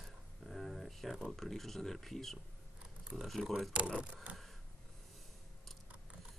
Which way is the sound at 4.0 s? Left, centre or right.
Right.